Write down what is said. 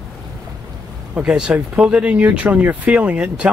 Okay, so you've pulled it in neutral and you're feeling it, and tell